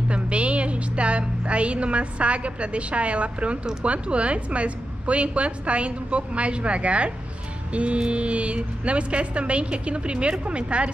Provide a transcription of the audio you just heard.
Também a gente tá aí numa saga para deixar ela pronta o quanto antes, mas por enquanto tá indo um pouco mais devagar. E não esquece também que aqui no primeiro comentário